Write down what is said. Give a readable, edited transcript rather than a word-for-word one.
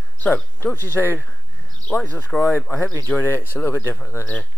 So, talk to you soon. Like, subscribe. I hope you enjoyed it. It's a little bit different than the